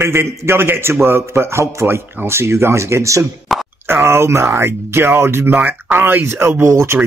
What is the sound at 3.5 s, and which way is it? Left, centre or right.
Plop, centre.